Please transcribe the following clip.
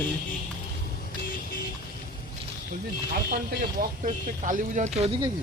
বলছি ঝাড়খণ্ড থেকে বক্স এসছে, কালী পূজা হচ্ছে ওদিকে কি?